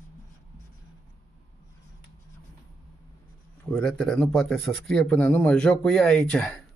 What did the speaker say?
Puiuletele nu poate să scrie până nu mă joc cu ea aici.